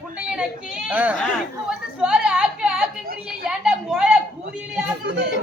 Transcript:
புண்டைய நக்கி இப்ப வந்து சோறு ஆக்கு ஆக்குங்கறிய, ஏன்டா மோயா கூதியிலே ஆக்குது?